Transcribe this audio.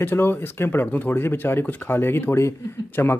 चलो इसके में पलट दूँ थोड़ी सी, बेचारी कुछ खा लेगी, थोड़ी चमक।